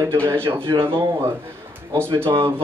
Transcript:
De réagir violemment en se mettant.